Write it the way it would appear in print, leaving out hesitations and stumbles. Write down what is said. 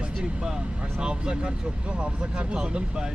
Hafıza kart yoktu. Hafıza kart aldım.